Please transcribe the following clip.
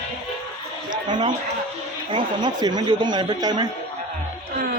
น้องๆน้องสำนักศิลป์มันอยู่ตรงไหนไปไกลไหม อ่า